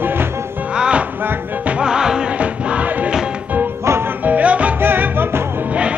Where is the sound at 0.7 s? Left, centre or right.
Centre.